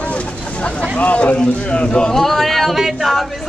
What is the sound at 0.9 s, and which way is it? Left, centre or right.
Speech, left.